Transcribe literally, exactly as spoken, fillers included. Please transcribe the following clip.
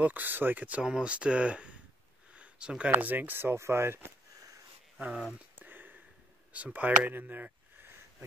Looks like it's almost uh, some kind of zinc sulfide. Um, some pyrite in there.